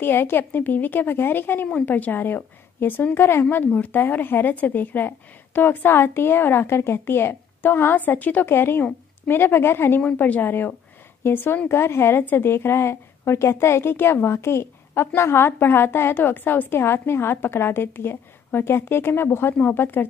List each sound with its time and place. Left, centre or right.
0.0 s a woman's voice: left
1.9 s speech: left
3.4 s speech: left
8.5 s a woman's voice: left
10.1 s a woman's voice: left
12.3 s speech: left
12.5 s a woman's voice: left
14.3 s a woman's voice: left